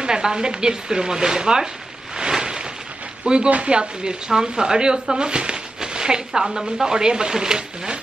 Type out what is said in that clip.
Ve bende bir sürü modeli var. Uygun fiyatlı bir çanta arıyorsanız kalite anlamında oraya bakabilirsiniz.